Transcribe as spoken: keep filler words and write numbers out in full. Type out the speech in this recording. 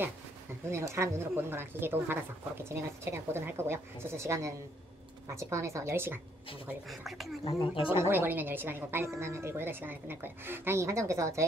눈으로, 사람 눈으로 보는 거랑 기계 도움 받아서 그렇게 진행해서 최대한 보존할 거고요. 수술 시간은 마취 포함해서 열 시간 정도 걸릴 겁니다. 그렇게 많이? 맞네. 열 시간. 오래 걸리면 열 시간이고 빨리 끝나면 일곱, 여덟 시간 안에 끝날 거예요. 다행히 환자분께서 저희